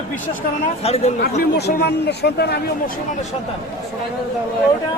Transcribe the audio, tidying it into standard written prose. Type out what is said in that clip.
বিশ্বাস করে না। আপনি মুসলমানের সন্তান, আমিও মুসলমানের সন্তান। ওটা।